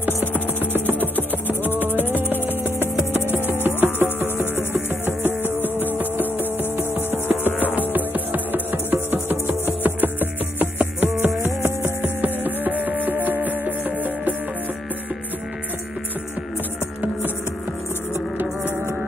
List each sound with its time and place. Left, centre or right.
2.0 s music: right
3.6 s music: right
5.4 s music: left
5.9 s music: right
12.0 s music: right